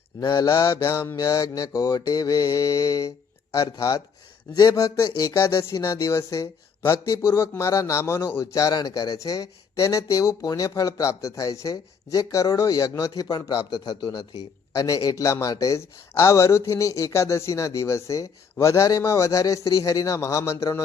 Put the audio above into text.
ન લભ્યમ યજ્ઞકોટિભિઃ. અર્થાત જે ભક્ત એકાદશીના દિવસે ભક્તિપૂર્વક મારા નામોનું ઉચ્ચારણ કરે છે તેને તેવું પુણ્યફળ પ્રાપ્ત થાય છે જે કરોડો યજ્ઞોથી પણ પ્રાપ્ત થતું નથી. અને એટલા માટે જ આ વરુથીની એકાદશીના દિવસે વધારેમાં વધારે શ્રીહરિના મહામંત્રનો